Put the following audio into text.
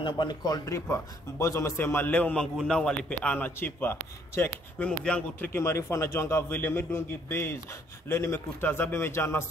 Bani call dripper. Mbozo amesema leo manguna walipeana chipa. Check mimi vyangu triki maarifa najuanga vile midungi base. Leo nimekuta zabe mejana.